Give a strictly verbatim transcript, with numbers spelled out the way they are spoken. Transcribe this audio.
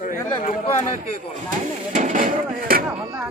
ହେଲେ ଲୋକମାନେ କିଏ କଣ?